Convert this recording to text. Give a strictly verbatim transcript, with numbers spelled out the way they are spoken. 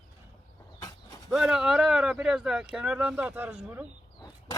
Böyle ara ara biraz da kenarlarında atarız bunu.